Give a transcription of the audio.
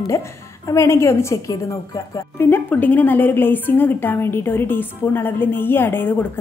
വേണമെങ്കിൽ ഒന്ന് ചെക്ക് ചെയ്ത് നോക്കുക. പിന്നെ പുഡിങ്ങിന് നല്ലൊരു ഗ്ലേസിങ് കിട്ടാൻ വേണ്ടിയിട്ട് 1 ടീസ്പൂൺ അളവിൽ നെയ്യ് ആഡ് ചെയ്ത് കൊടുക്കുന്നുണ്ട്.